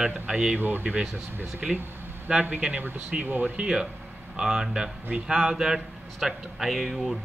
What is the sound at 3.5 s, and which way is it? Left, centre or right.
Speech, centre.